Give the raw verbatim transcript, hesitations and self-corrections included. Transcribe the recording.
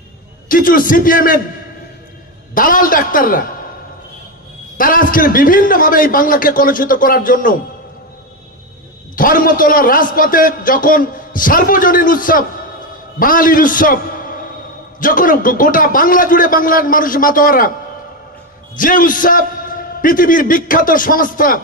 কিছু সিপিএম এর দালাল ডাক্তাররা, তারা আজকের বিভিন্নভাবে এই বাংলাকে কলুষিত করার জন্য ধর্মতলার রাজপথে যখন সার্বজনীন উৎসব, বাঙালির উৎসব, যখন গোটা বাংলা জুড়ে বাংলার মানুষ মাতোয়ারা, যে উৎসব পৃথিবীর বিখ্যাত সংস্থা।